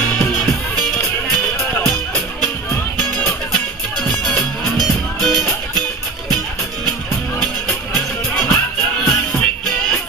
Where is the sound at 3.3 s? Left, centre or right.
Centre.